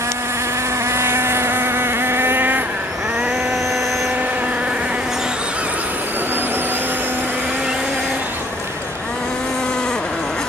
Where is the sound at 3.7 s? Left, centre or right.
Centre.